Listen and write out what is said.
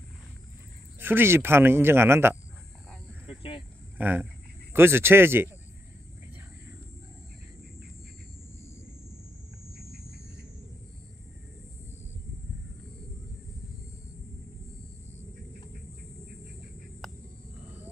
수리지파는 인정 안 한다. 그렇긴 해. 예. 거기서 쳐야지.